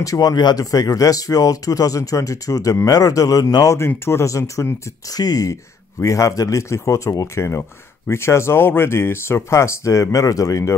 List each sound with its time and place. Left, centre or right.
0.0 s speech: left
3.7 s speech: left
4.3 s speech: left
5.1 s speech: left
5.9 s a man's voice: left
6.7 s speech: left